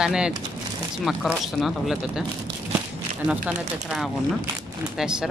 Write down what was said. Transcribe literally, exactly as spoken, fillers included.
Είναι έτσι μακρόστενα, τα βλέπετε. Ενώ αυτά είναι τετράγωνα, είναι τέσσερα.